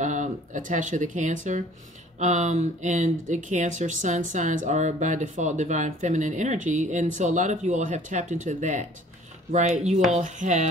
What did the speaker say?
attached to the Cancer. And the Cancer sun signs are by default divine feminine energy. And so a lot of you all have tapped into that, right? You all